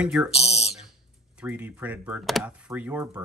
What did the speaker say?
Your own 3D printed bird bath for your bird.